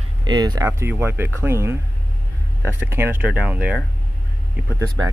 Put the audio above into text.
Is after you wipe it clean, that's the canister down there. You put this back.